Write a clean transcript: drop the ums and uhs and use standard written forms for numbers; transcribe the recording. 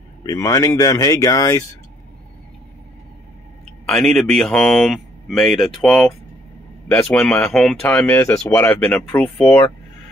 Reminding them, hey guys, I need to be home May the 12th. That's when my home time is. That's what I've been approved for.